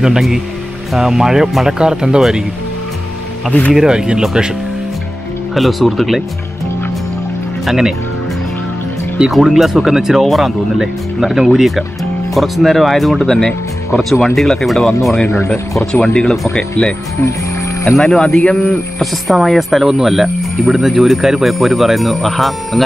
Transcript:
ഉണ്ടെങ്കിൽ മഴക്കാലത്ത് എന്തായിരിക്കും, അതിഭീകരമായിരിക്കും ലൊക്കേഷൻ. ഹലോ സുഹൃത്തുക്കളെ, അങ്ങനെ ഈ കൂളിംഗ് ഗ്ലാസ് ഒക്കെ ഇച്ചിരി ഓവറാന്ന് തോന്നുന്നില്ലേ? എന്നാൽ പിന്നെ ഊരിയേക്കാം. കുറച്ച് നേരം ആയതുകൊണ്ട് തന്നെ കുറച്ച് വണ്ടികളൊക്കെ ഇവിടെ വന്നു തുടങ്ങിയിട്ടുണ്ട്. കുറച്ച് വണ്ടികളും ഒക്കെ അല്ലേ? എന്നാലും അധികം പ്രശസ്തമായ സ്ഥലമൊന്നുമല്ല. ഇവിടുന്ന് ജോലിക്കാർ പോയപ്പോൾ പറയുന്നു, ആഹാ.